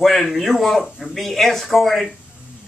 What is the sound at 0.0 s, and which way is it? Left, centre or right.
Speech, centre.